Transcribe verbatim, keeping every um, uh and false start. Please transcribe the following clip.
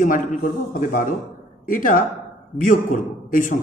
Multiple করব, হবে বারো। এটা বিয়োগ করব এই সংখ্যা।